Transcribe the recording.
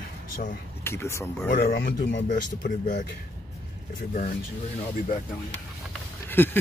So you keep it from burning. Whatever. I'm gonna do my best to put it back. If it burns, you know, I'll be back down here.